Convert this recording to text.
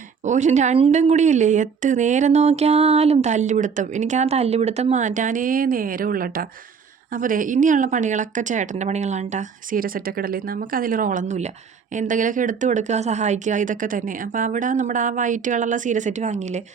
ഒരു രണ്ടും കൂടിയില്ലേ, എത്ത് നേരം നോക്കിയാലും തല്ലുപിടുത്തം. എനിക്ക് ആ തല്ലുപിടുത്തം മാറ്റാനേ നേരമുള്ളൂ കേട്ടോ. അപ്പോൾ ദേ ഇനിയുള്ള പണികളൊക്കെ ചേട്ടന്റെ പണികളാണ് കേട്ടോ. സീര സെറ്റൊക്കെ ഇടല്, നമുക്കതിൽ റോളൊന്നുമില്ല. എന്തെങ്കിലുമൊക്കെ എടുത്തു കൊടുക്കുക, സഹായിക്കുക, ഇതൊക്കെ തന്നെ. അപ്പോൾ അവിടെ നമ്മുടെ ആ വൈറ്റ് കളറുള്ള സീര സെറ്റ് വാങ്ങിയില്ലേ,